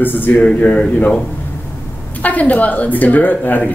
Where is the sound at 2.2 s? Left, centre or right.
Left.